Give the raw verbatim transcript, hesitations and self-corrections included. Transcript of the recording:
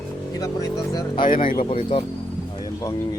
Evaporator, sir. Ayan ang evaporator. Ayan po ang.